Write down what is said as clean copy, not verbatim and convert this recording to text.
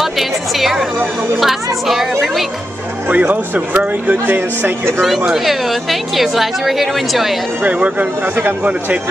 Dances here and classes here every week. Well, you host a very good dance. Thank you very much. Thank you. Thank you. Glad you were here to enjoy it. Great. I think I'm going to take